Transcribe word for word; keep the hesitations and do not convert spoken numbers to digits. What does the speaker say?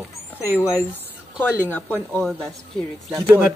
So he was calling upon all the spirits, the Kite ma.